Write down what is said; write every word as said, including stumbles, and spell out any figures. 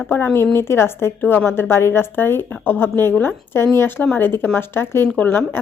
তারপর আমি এমনিতেই রাস্তায় একটু, আমাদের বাড়ির রাস্তায় অভাব নেই এগুলা, চাই নিয়ে আসলাম। আর এদিকে মাছটা ক্লিন করলাম।